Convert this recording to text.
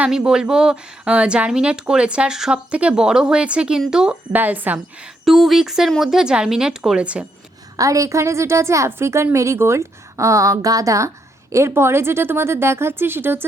আমি বলবো জার্মিনেট করেছে। আর সব থেকে বড় হয়েছে কিন্তু ব্যালসাম, 2 উইক্সের মধ্যে জার্মিনেট করেছে। আর এখানে যেটা আছে আফ্রিকান মেরিগোল্ড গাঁদা। এরপরে যেটা তোমাদের দেখাচ্ছি সেটা হচ্ছে